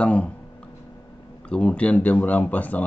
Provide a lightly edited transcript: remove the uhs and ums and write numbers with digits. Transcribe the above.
Kemudian dia merampas tanah.